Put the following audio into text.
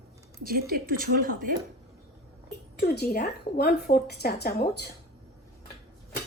যেহেতু একটু ঝোল হবে। একটু জিরা 1/4 চা চামচ।